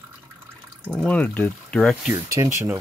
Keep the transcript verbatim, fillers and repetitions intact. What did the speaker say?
I wanted to direct your attention over.